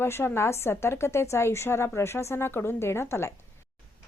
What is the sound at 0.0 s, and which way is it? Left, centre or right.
Speech, left.